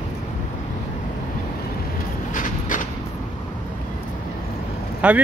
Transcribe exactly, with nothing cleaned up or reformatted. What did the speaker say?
Have you